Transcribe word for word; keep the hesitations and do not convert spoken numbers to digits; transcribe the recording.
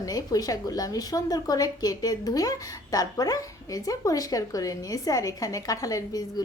এই পুঁইশাকগুলো আমি সুন্দর করে কেটে ধুয়ে তারপরে এই যে পরিষ্কার করে নিয়েছি। আর এখানে কাঁঠালের বীজগুলো।